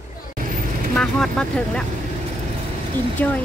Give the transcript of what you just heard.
ມາຮອດມາເຖິງແລ້ວ Enjoy.